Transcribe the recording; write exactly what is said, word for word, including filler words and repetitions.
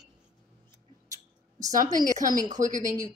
Something is coming quicker than you